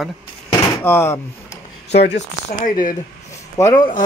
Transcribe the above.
So I just decided, why don't